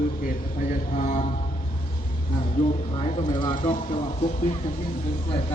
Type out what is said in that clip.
คือเขตอภัยทาน โยมขายก็ไม่ว่าดอก แต่ว่าปกปิดจะนิ่งช่วยกั